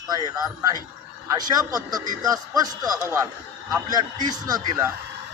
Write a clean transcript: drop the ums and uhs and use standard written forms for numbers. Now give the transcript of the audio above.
येणार नाही, अशा पद्धतीचा स्पष्ट अहवाल आपल्या टीसनं दिला.